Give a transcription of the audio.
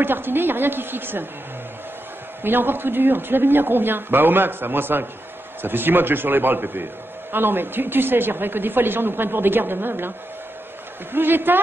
Le tartiner, il n'y a rien qui fixe. Mais il est encore tout dur. Tu l'avais mis à combien? Bah au max, à -5. Ça fait 6 mois que j'ai sur les bras le pépé. Ah non, mais tu sais, Gervais, que des fois les gens nous prennent pour des gardes-meubles. Hein. Et plus j'étale,